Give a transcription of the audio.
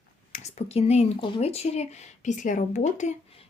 Спокійненько ввечері після роботи.